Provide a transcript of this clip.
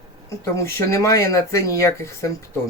Тому що немає на це ніяких симптомів.